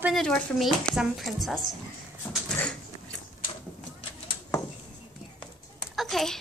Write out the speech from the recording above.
Open the door for me, because I'm a princess. Okay.